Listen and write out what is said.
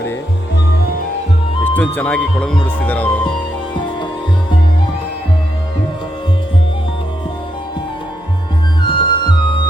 ನೋಡಿ, ಎಷ್ಟೊಂದು ಚೆನ್ನಾಗಿ ಕೊಳಲು ನುಡಿಸ್ತಿದ್ದಾರೆ ಅವರು.